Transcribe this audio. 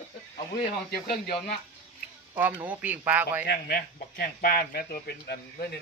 เอาไว้ห้องเก็บเครื่องเดียวนะ อ่อมหนูปิ้งปลา บักแข้งไหม บักแข้งป้านไหม ตัวเป็นอันเมื่อ